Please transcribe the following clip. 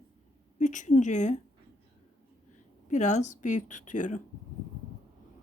Üçüncüyü biraz büyük tutuyorum.